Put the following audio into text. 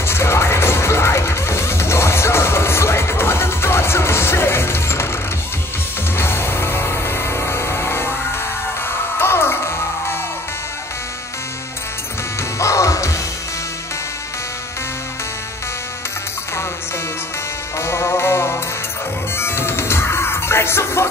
Make some fucking.